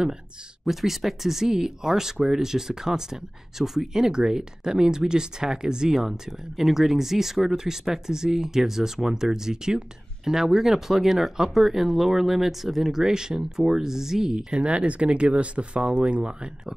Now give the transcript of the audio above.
Limits. With respect to z, r squared is just a constant. So if we integrate, that means we just tack a z onto it. Integrating z squared with respect to z gives us 1/3 z cubed. And now we're going to plug in our upper and lower limits of integration for z, and that is going to give us the following line.